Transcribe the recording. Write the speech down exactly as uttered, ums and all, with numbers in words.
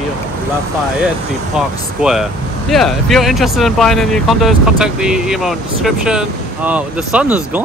Lafayette Park Square. Yeah, if you're interested in buying any condos, contact the email in the description. Uh, the sun is gone.